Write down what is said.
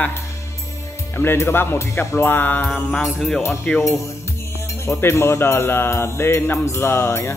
Em lên cho các bác một cái cặp loa mang thương hiệu Onkyo, có tên model là D5R nhé.